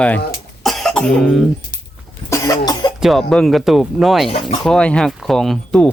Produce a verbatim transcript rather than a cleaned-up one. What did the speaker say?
อืม จอบเบิ่งกระตูบน้อยคอยหักของตู้